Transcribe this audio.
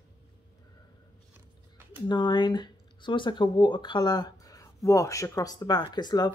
9. It's almost like a watercolour wash across the back. It's lovely.